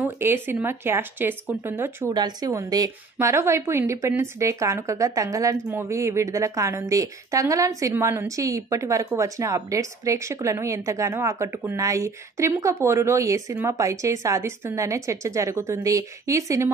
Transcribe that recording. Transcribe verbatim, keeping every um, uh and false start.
ఏ cinema cash చేసుకుంటుందో చూడాల్సి ఉంది. మరోవైపు ఇండిపెండెన్స్ డే కానుకగా తంగలాన్ మూవీ విడుదల కానుంది. తంగలాన్ సినిమా నుంచి ఇప్పటి వరకు వచ్చిన అప్డేట్స్ ప్రేక్షకులను ఎంతగానో ఆకట్టుకున్నాయి. త్రిముఖ పోరులో ఏ సినిమా పైచేయి సాధిస్తుందనే చర్చ జరుగుతుంది. ఈ సినిమా.